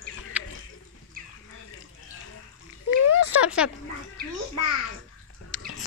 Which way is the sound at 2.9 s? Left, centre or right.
Left.